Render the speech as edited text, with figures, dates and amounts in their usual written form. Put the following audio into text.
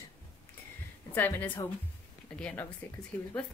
And Simon is home again, obviously, because he was with